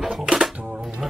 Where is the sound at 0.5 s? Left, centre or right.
Right.